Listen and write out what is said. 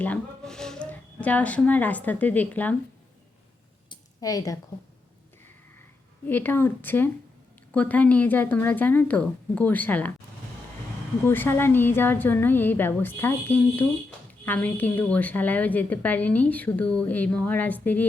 যাওয়ার সময় রাস্তাতে দেখলাম, এই দেখো, এটা হচ্ছে কোথায় নিয়ে যায় তোমরা জানো তো? গোশালা। গোশালা নিয়ে যাওয়ার জন্য এই ব্যবস্থা। কিন্তু আমি কিন্তু গোশালায়ও যেতে পারিনি, শুধু এই মহারাজদেরই।